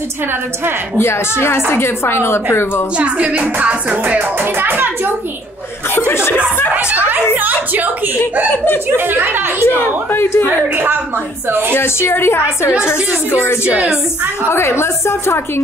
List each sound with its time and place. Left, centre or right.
0.9 s a woman's voice: left
3.0 s music: right
5.9 s speech: left
6.7 s music: right
8.9 s a woman's voice: right
10.1 s a woman's voice: left
11.7 s a woman's voice: left